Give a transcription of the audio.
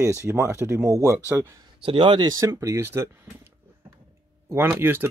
So you might have to do more work. So the idea simply is that why not use the